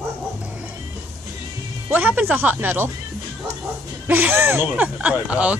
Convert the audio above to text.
What happens to hot metal? Aluminum. It probably melts.